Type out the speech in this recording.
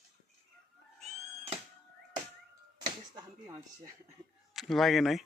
यस्ता खालकै हँसिया। लागेन है।